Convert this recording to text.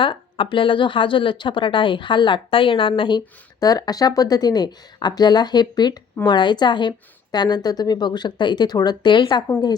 आपल्याला हा जो लच्छा पराठा आहे हा लाटता येणार नाही. तर अशा पद्धतीने आपल्याला हे पीठ मळायचं आहे. त्यानंतर तुम्ही बघू शकता इथे थोडं तेल टाकून घ्यायचं.